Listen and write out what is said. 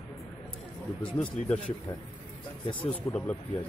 जो business leadership है, कैसे उसको डेवलप किया जाए।